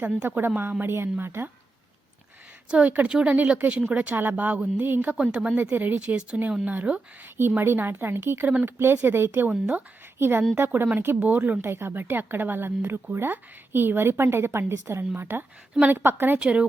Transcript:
ఇదంతా కూడా మా మడి అన్నమాట. సో ఇక్కడ చూడండి, లొకేషన్ కూడా చాలా బాగుంది. ఇంకా కొంతమంది అయితే రెడీ చేస్తూనే ఉన్నారు ఈ మడి నాటడానికి. ఇక్కడ మనకి ప్లేస్ ఏదైతే ఉందో ఇదంతా కూడా మనకి బోర్లు ఉంటాయి కాబట్టి అక్కడ వాళ్ళందరూ కూడా ఈ వరి పంట అయితే పండిస్తారనమాట. సో మనకి పక్కనే చెరువు.